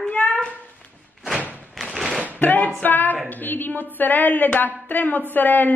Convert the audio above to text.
Tre pacchi di mozzarelle da 3 mozzarelle.